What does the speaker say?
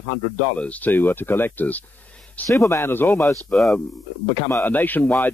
$100 to collectors. Superman has almost become a nationwide